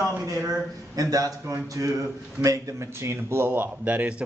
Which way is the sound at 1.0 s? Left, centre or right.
Right.